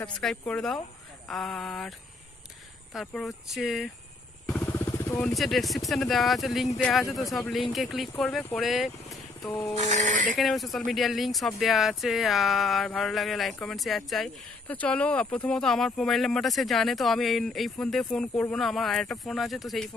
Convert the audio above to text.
Subscribe করে দাও। আর তারপর হচ্ছে তো নিচে ডেসক্রিপশানে দেওয়া আছে, লিঙ্ক দেওয়া আছে, তো সব লিঙ্কে ক্লিক করবে, করে তো দেখে নেবে, সোশ্যাল মিডিয়ার লিঙ্ক সব দেওয়া আছে। আর ভালো লাগলে like comment share চাই। তো চলো, প্রথমত আমার মোবাইল নাম্বারটা সে জানে, তো আমি এই ফোন থেকে ফোন করবো না, আমার আরেকটা ফোন আছে, তো সেই।